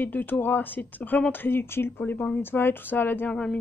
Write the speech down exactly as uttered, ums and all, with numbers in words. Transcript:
De Torah, c'est vraiment très utile pour les bar mitzvahs et tout ça à la dernière minute.